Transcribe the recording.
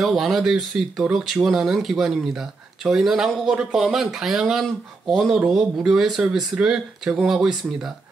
완화될 수 있도록 지원하는 기관입니다. 저희는 한국어를 포함한 다양한 언어로 무료의 서비스를 제공하고 있습니다.